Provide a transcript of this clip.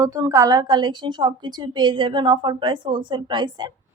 নতুন colour collection সব কিছুই পেয়ে যাবেন offer price, wholesale প্রাইসে।